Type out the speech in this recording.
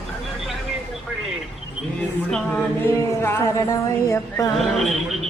స్వామి శరణమయ్యప్ప.